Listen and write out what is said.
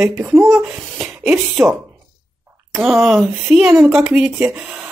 Их пихнула, и все. Феном, как видите.